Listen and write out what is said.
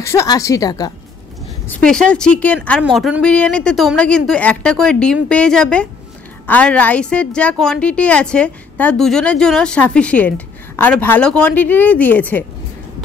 180 টাকা। Special chicken আর mutton বিরিয়ানিতে তোমরা কিন্তু একটা করে ডিম পেয়ে যাবে। আর রাইসের যা কোয়ান্টিটি আছে তা দুজনের জন্য সাফিসিয়েন্ট, আর ভালো কোয়ান্টিটিরই দিয়েছে।